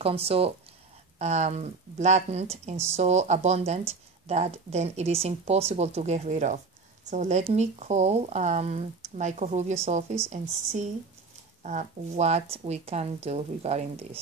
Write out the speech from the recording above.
So blatant and so abundant that then it is impossible to get rid of. So let me call Michael Rubio's office and see what we can do regarding this.